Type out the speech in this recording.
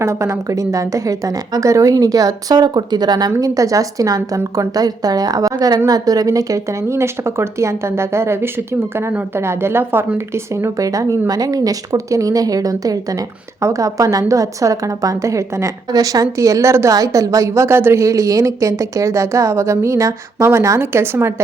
ಕಣಪ್ಪ ನಮ್ಮ ಕಡೆಯಿಂದ ಅಂತ ಹೇಳ್ತಾನೆ. ಆಗ ರೋಹಿಣಿಗೆ 10,000 ಕೊಡ್ತಿದ್ರ, ನಮಗಿಂತ ಜಾಸ್ತಿನಾ ಅಂತ ಅನ್ಕೊಂತಾ ಇರ್ತಾಳೆ. ಅವಾಗ ರಂಗನಾಥ್ ರವಿನ ಕೇಳ್ತಾನೆ, ನೀನ್ ಎಷ್ಟಪ್ಪ ಕೊಡ್ತೀಯ ಅಂತಂದಾಗ ರವಿ ಶ್ರುತಿ ಮುಖನ ನೋಡ್ತಾನೆ. ಅದೆಲ್ಲ ಫಾರ್ಮಾಲಿಟೀಸ್ ಏನು ಬೇಡ, ನಿನ್ ಮನೆಗೆ ನೀನು ಎಷ್ಟು ಕೊಡ್ತೀಯ ನೀನೇ ಹೇಳು ಅಂತ ಹೇಳ್ತಾನೆ. ಅವಾಗ ಅಪ್ಪ ನಂದು 10,000 ಕಣಪ್ಪ ಅಂತ ಹೇಳ್ತಾನೆ. ಆಗ ಶಾಂತಿ ಎಲ್ಲರದು ಆಯ್ತಲ್ವಾ, ಇವಾಗಾದ್ರೂ ಹೇಳಿ ಏನಕ್ಕೆ ಅಂತ ಕೇಳಿದಾಗ ಅವಾಗ ಮೀನಾ, ಮಾವ ನಾನು ಕೆಲಸ ಮಾಡ್ತಾ.